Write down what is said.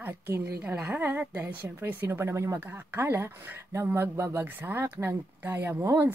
At kinilig ang lahat dahil syempre sino ba naman yung mag-aakala na magbabagsak ng diamond.